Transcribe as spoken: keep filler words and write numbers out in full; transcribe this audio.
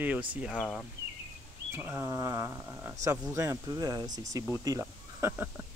Aussi à, à, à savourer un peu euh, ces, ces beautés-là.